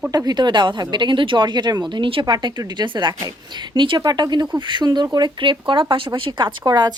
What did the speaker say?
কাপড়টা ভিতরে দেওয়া থাকবে। এটা কিন্তু জর্জেটের মধ্যে। নিচে পাটটা একটু ডিটেলসে দেখাই। নিচে পাটটাও কিন্তু খুব সুন্দর করে ক্রেপ করা, পাশাপাশি কাজ করা আছে।